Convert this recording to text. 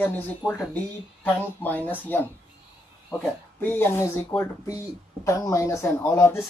Is equal to D10 minus N. Okay, Pn is equal to P10 minus N. All are the